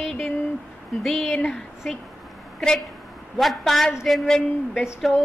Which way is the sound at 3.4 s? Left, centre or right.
Centre.